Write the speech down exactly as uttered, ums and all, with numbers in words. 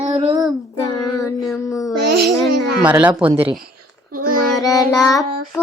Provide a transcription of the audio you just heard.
పునరుద్ధానము వలన మరలా పొందిరి. మరలా.